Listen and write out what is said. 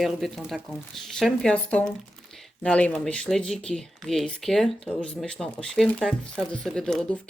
Ja lubię tą taką strzępiastą. Dalej mamy śledziki wiejskie, to już z myślą o świętach. Wsadzę sobie do lodówki.